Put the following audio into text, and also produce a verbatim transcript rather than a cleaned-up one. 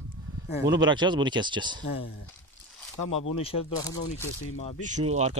He. Bunu bırakacağız, bunu keseceğiz. He. Tamam, bunu işaret bırakalım, onu keseyim abi. Şu arka.